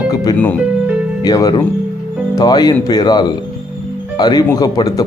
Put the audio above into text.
பின்னும் எவரும் தாயின் பெயரால் அறிமுகப்படுத்த.